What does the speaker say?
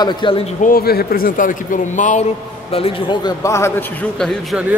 Aqui a Land Rover, representada aqui pelo Mauro, da Land Rover Barra da Tijuca, Rio de Janeiro.